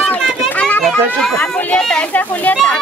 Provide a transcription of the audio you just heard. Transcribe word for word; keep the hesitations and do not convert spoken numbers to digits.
A Julieta, esa es Julieta.